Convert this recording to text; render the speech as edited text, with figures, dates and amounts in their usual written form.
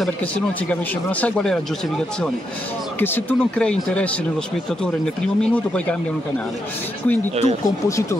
Perché se no non si capisce, ma sai qual è la giustificazione? Che se tu non crei interesse nello spettatore nel primo minuto, poi cambiano canale. Quindi tu, compositore,